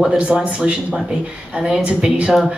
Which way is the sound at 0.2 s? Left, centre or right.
Right.